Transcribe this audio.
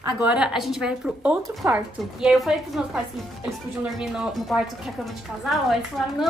Agora a gente vai pro outro quarto. E aí eu falei pros meus pais que eles podiam dormir no quarto que é a cama de casal. Aí eles falaram, não,